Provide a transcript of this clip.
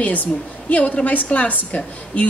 Mesmo. E a outra mais clássica. E